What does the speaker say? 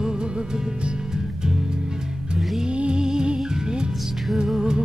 Believe it's true.